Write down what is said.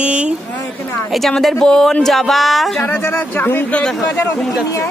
এই যে আমাদের বোন জবা। যারা যারা যাবে।